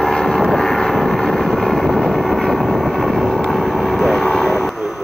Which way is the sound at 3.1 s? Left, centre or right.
Centre.